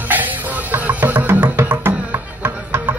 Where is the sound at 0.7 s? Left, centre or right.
Right.